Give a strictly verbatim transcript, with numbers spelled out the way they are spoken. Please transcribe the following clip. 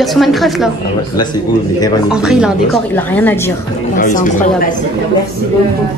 Version Minecraft là. Ah ouais, là, c'est où les En vrai, il a un décor, il a rien à dire. Ouais, c'est incroyable. Merci beaucoup.